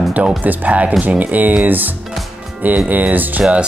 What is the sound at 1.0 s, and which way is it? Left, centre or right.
Music, right.